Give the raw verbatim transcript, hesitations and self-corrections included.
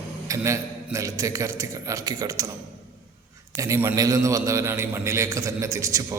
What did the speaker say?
എന്നെ നിലത്തേക്ക് ഇറക്കി ഇറക്കി കിടത്തണം. ഞാൻ ഈ മണ്ണിൽ നിന്ന് വന്നവനാണ്, ഈ മണ്ണിലേക്ക് തന്നെ തിരിച്ചു പോകാൻ.